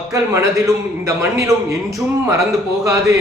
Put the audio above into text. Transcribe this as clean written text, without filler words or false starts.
மக்கள் மனதிலும் இந்த மண்ணிலும் என்றும் மறந்து போகாது.